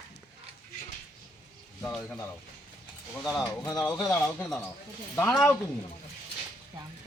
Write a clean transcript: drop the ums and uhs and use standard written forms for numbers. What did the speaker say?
দাঁড়াও, এখানে দাঁড়াও, ওখানে দাঁড়াও, ওখানে দাঁড়াও, ওখানে দাঁড়াও, ওখানে দাঁড়াও, দাঁড়াও তুমি।